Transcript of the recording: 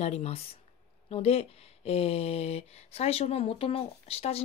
なります。ので、最初の元の下地。